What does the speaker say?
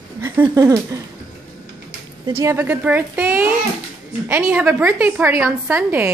Did you have a good birthday? And you have a birthday party on Sunday.